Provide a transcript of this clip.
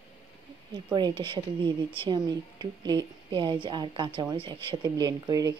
এরপর এটার সাথে দিয়ে দিচ্ছি আমি একটু পেঁয়াজ আর কাঁচামরিচ একসাথে ব্লেন্ড করে রেখে।